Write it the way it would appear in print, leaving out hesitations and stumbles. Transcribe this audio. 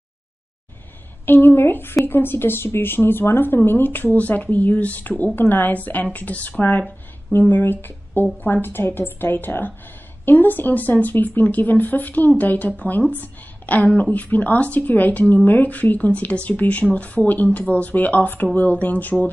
A numeric frequency distribution is one of the many tools that we use to organize and to describe numeric or quantitative data. In this instance, we've been given 15 data points and we've been asked to create a numeric frequency distribution with 4 intervals, where after we'll then draw